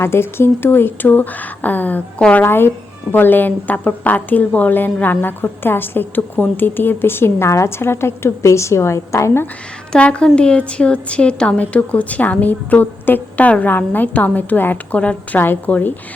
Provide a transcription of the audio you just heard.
তাদের কিন্তু একটু কড়াই বলেন, তারপর পাতিল বলেন, রান্না করতে আসলে একটু খুন্তি দিয়ে বেশি নাড়াচাড়াটা একটু বেশি হয়, তাই না? তো এখন দিয়েছি হচ্ছে টমেটো কুচি। আমি প্রত্যেকটা রান্নায় টমেটো অ্যাড করার ট্রাই করি।